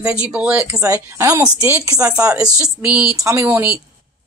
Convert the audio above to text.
Veggie Bullet because I almost did, because I thought it's just me. Tommy won't eat.